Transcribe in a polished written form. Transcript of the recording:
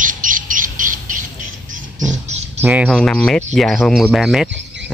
Ngang hơn 5 m, dài hơn 13 m.